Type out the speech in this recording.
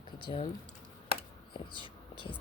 Bakacağım. Evet, şu.